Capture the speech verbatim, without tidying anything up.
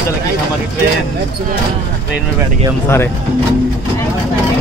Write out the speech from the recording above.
चल गई हमारी ट्रेन, ट्रेन में बैठ गए हम सारे।